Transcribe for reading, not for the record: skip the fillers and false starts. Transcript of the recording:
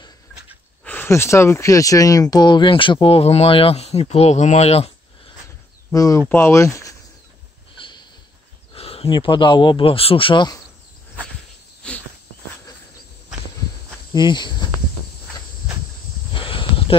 Przez cały kwiecień, po większe połowę maja i połowę maja były upały. Nie padało, była susza. I